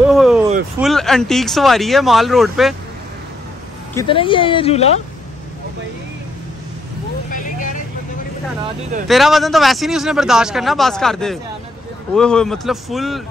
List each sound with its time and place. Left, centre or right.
0.1 s a sound: centre
0.7 s speech: centre
3.9 s speech: centre
7.3 s vehicle: left
9.0 s speech: centre